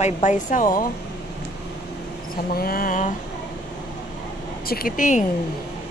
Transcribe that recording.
Bye-bye sa oh. Sa mga chikiting.